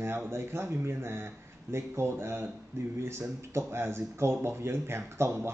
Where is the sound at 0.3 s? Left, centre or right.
Right.